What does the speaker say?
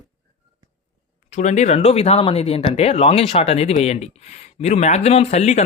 చూడండి, రెండో విధానం అనేది ఏంటంటే long and short అనేది వేయండి. మీరు మ్యాక్సిమం సల్లి.